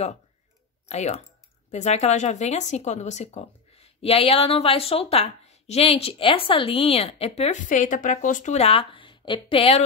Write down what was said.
Ó. Aí, ó. Apesar que ela já vem assim quando você compra. E aí, ela não vai soltar. Gente, essa linha é perfeita pra costurar pérola.